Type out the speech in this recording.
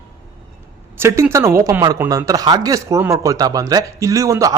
Settings ಅನ್ನು open ಮಾಡ್ಕೊಂಡ ನಂತರ ಹಾಗೆ ಸ್ಕ್ರೋಲ್ ಮಾಡ್ಕೊಳ್ತಾ ಬಂದ್ರೆ ಇಲ್ಲಿ ಒಂದು.